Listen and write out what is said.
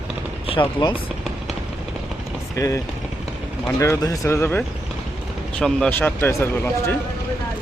7 launch আজকে ভান্ডারের উদ্দেশ্যে ছেড়ে যাবে। সন্ধ্যা 7টায় ছাড়বে লঞ্চটি।